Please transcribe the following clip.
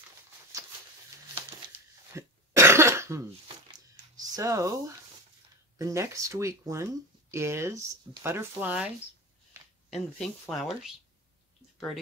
So, the next week one is Butterflies and the Pink Flowers. Pretty.